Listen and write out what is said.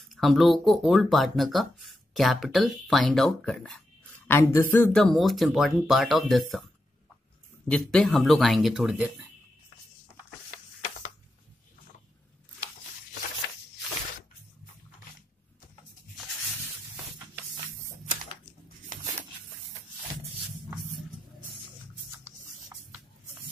हम लोगों को ओल्ड पार्टनर का capital find out करना है। And this is the most important part of this sum, जिस पे हम लोग आएंगे थोड़ी देर में।